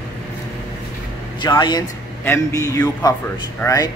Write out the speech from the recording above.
Giant MBU puffers, all right?